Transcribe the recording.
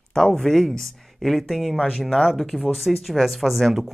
Talvez ele tenha imaginado que você estivesse fazendo.